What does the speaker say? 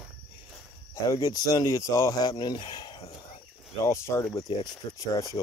Have a good Sunday. It's all happening. It all started with the extraterrestrial.